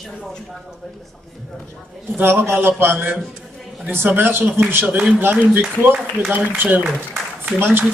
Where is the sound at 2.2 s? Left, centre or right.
Right.